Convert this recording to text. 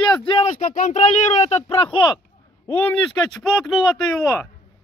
Девочка, контролируй этот проход. Умничка, чпокнула ты его.